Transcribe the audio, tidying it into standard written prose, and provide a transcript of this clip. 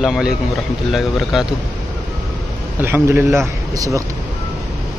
अस्सलामु अलैकुम वरहमतुल्लाहि वबरकातुहू। अल्हम्दुलिल्लाह इस वक्त।